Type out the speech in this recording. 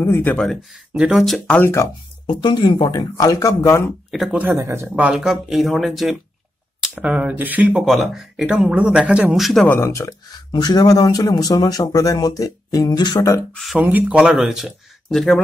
দিতে পারে, যেটা হচ্ছে আলকাপ, অত্যন্ত ইম্পর্টেন্ট। আলকাপ গান এটা কোথায় দেখা যায়, বা আলকাপ এই ধরনের যে শিল্পকলা, এটা মূলত দেখা যায় মুর্শিদাবাদ অঞ্চলে। মুর্শিদাবাদ অঞ্চলে মুসলমান সম্প্রদায়ের মধ্যে এই নিজস্ব একটা সঙ্গীত কলা রয়েছে, যেটাকে বলা